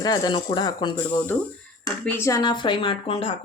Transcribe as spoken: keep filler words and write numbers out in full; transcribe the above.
ಅದನ್ನು ಕೂಡ ಹಾಕ್ಕೊಂಡು ಬಿಡ್ಬೋದು. ಬಟ್ ಬೀಜನ ಫ್ರೈ ಮಾಡ್ಕೊಂಡು ಹಾಕೊಂಡು.